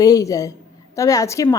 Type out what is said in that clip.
হয়েই যায়। তবে আজকে।